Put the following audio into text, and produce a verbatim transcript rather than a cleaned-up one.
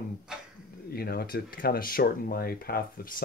You know, to kind of shorten my path of.